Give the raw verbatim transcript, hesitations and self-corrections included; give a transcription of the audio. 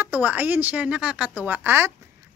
Tuwa, ayan siya, nakakatuwa. At